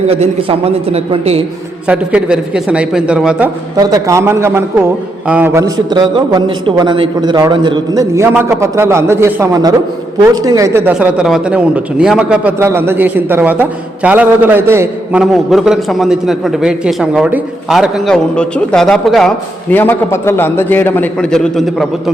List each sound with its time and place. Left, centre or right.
0.1 s a man's voice: right
1.9 s a man's voice: centre